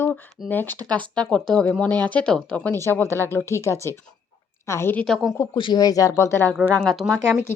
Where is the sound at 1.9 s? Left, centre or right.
Left.